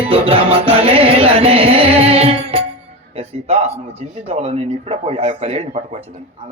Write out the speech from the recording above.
భ్రమతలేలనే. ఏ సీత, నువ్వు చింతించవలని నేను ఇప్పుడే పోయి ఆ యొక్క లేడిని పట్టుకొచ్చేదని.